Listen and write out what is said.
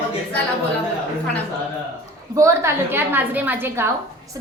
चला, बोला बोला, उखाणा बोला. भोर तालुक्यात माजरे माझे गाव.